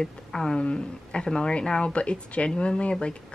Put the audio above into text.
FML right now, but it's genuinely like